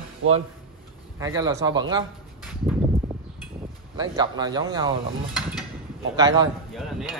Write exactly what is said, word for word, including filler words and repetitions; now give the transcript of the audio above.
Quên, hai cái lò xo bẩn á, lấy cặp nào giống nhau là một cây thôi. Dở lên miếng.